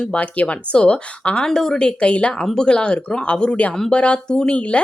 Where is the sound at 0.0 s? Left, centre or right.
Left.